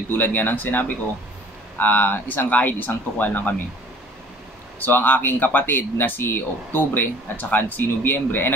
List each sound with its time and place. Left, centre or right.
0.1 s speech: left
4.8 s speech: left